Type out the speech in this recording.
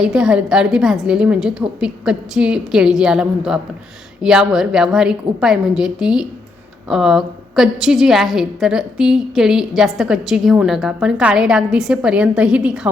इथे अर्धी भाजलेली म्हणजे कच्ची केळी जी याला म्हणतो आपण, यावर व्यावहारिक उपाय म्हणजे ती कच्ची जी आहे तर ती केळी जास्त कच्ची घेऊ नका, पण काळे डाग दिसेपर्यंतही ती खाऊ.